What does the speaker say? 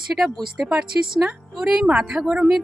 সেটা বুঝতে পারছিস না? তোর এই মাথা গরমের।